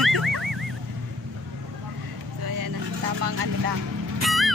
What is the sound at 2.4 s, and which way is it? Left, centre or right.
Vehicle, right.